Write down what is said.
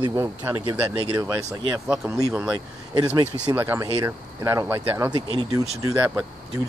won't kind of give that negative advice, like, yeah, fuck him, leave him. Like, it just makes me seem like I'm a hater, and I don't like that. I don't think any dude should do that, but dudes